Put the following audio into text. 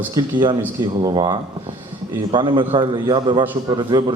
Оскільки я міський голова, і, пане Михайле, я би вашу передвиборчу